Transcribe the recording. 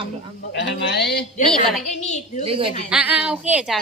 ไปทางไหน นี่บ่ล่ะ โอเคจ้ะ